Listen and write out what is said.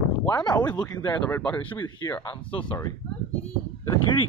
Why am I always looking there at the red button? It should be here. I'm so sorry. It's a kitty.